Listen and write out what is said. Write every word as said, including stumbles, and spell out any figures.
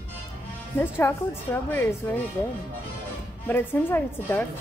This chocolate strawberry is very good, but it seems like it's a dark.